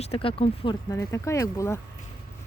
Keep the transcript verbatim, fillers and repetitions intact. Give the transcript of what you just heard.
Така комфортна, не така, як була.